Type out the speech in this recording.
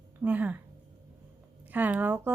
เนี่ยค่ะ ค่ะแล้วก็